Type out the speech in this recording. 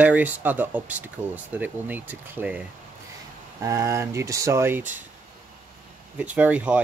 Various other obstacles that it will need to clear, and you decide if it's very high.